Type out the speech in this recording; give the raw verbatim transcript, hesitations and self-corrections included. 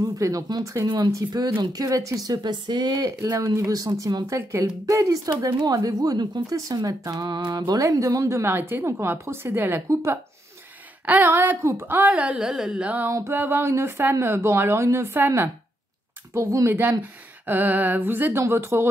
Vous plaît, donc montrez-nous un petit peu. Donc, que va-t-il se passer là au niveau sentimental? Quelle belle histoire d'amour avez-vous à nous conter ce matin? Bon, là, il me demande de m'arrêter, donc on va procéder à la coupe. Alors, à la coupe, oh là là là là, on peut avoir une femme, bon, alors une femme, pour vous, mesdames, euh, vous êtes dans votre